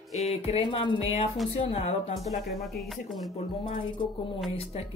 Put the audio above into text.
Crema me ha funcionado, tanto la crema que hice con el polvo mágico como esta.